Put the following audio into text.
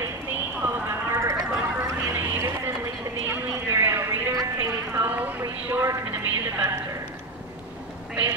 Lacey, followed by Margaret Parker, Hannah Anderson, Lisa Danley, Marielle Reeder, Kaylee Cole, Bree Short, and Amanda Buster. Bailey.